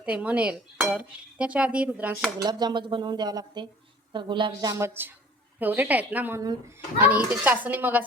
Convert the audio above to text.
ते म्हणेल. तर त्याच्या आधी रुद्रांशला गुलाबजामच बनवून द्यावं लागते. तर गुलाबजामच फेवरेट आहेत ना म्हणून. आणि इथे चाचणी मग.